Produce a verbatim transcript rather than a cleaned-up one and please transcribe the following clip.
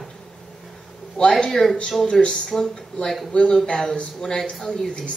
Why do your shoulders slump like willow boughs when I tell you these